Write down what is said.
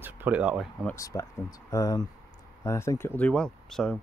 Put it that way, I'm expectant. And I think it'll do well. So.